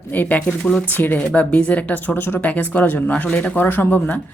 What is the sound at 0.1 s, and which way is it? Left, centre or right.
Speech, left.